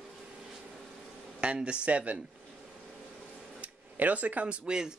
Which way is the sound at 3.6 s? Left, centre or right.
Right.